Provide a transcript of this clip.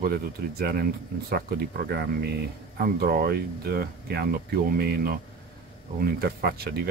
Potete utilizzare un sacco di programmi Android che hanno più o meno un'interfaccia diversa.